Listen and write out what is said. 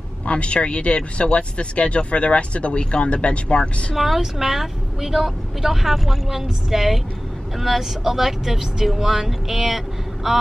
I'm sure you did. So what's the schedule for the rest of the week on the benchmarks? Tomorrow's math. We don't have one Wednesday unless electives do one, and